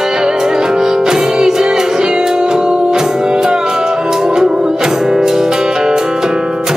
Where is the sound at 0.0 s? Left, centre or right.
Centre.